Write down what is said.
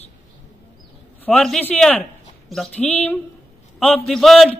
For this year, the theme of the World